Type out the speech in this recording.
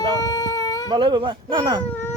ভালো হবে না না।